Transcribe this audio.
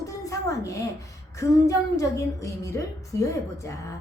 상황에 긍정적인 의미를 부여해보자.